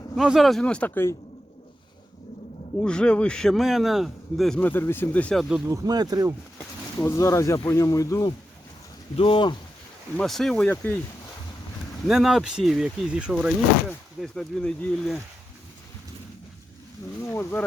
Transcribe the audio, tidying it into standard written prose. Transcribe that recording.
Ну а зараз він ось такий. Уже вище мене, десь метр 80 до 2 метрів. От зараз я по ньому йду до масиву, який не на обсіві, який зійшов раніше, десь на 2 неділі. Ну, от зараз.